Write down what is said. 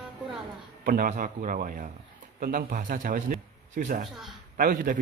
Kurawa. Pendawa Kurawa ya. Tentang bahasa Jawa sendiri susah. Tapi sudah.